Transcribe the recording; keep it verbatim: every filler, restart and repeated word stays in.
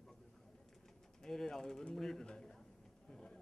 நேரு அவங்க முடிவிட்டுல.